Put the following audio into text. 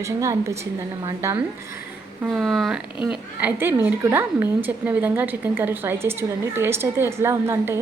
అనిపించింది అన్నమాట. అయితే మీరు కూడా మేము చెప్పిన విధంగా chicken curry try చేసి చూడండి. టేస్ట్ అయితే ఎట్లా ఉందంటే.